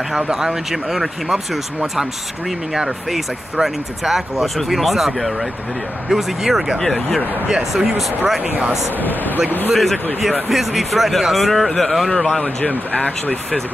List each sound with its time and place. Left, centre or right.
0.3 s speech: centre
6.8 s speech: centre
8.9 s speech: left
9.7 s speech: centre
12.3 s speech: centre
12.9 s speech: left